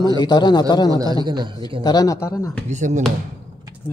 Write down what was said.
Eh, tara na, tara na, tara. Halika na, halika na. Tara na, tara na. Bilisan mo na.